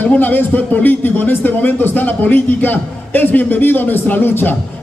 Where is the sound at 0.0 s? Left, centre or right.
Left.